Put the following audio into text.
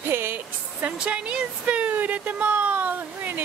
Picked some Chinese food at the mall. We're in a